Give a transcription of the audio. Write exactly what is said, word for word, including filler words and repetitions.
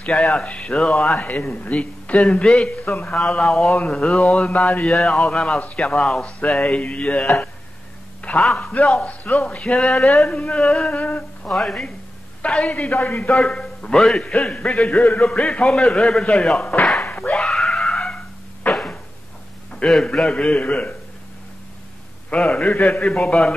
Ska jag köra en liten bit som handlar om hur man gör när man skaffar sig partners för kvällen. Vad i helvete gör du? Bli ta med räven, säger jag. Jävla greve. Fan, nu sätter vi på bandet.